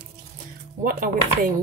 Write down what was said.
What are we saying?